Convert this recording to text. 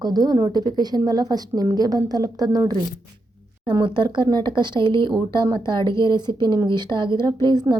ಹಾಕೋದು ನೋಟಿಫಿಕೇಷನ್ ಮೇಲೆ ಫಸ್ಟ್ ನಿಮಗೆ ಬಂದು ತಲುಪ್ತದೆ ನೋಡ್ರಿ. ನಮ್ಮ ಉತ್ತರ ಕರ್ನಾಟಕ ಸ್ಟೈಲಿ ಊಟ ಮತ್ತು ಅಡುಗೆ ರೆಸಿಪಿ ನಿಮ್ಗೆ ಇಷ್ಟ ಆಗಿದ್ರೆ ಪ್ಲೀಸ್ ನಮ್ಮ.